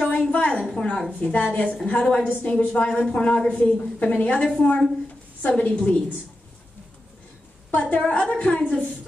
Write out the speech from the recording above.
Showing violent pornography, that is, and how do I distinguish violent pornography from any other form? Somebody bleeds. But there are other kinds of